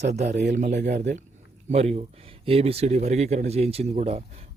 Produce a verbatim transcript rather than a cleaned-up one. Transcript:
సర్దార్ ఏల్మల్లయ్య గారిదే. మరియు A B C D వర్గీకరణ చేయించింది కూడా.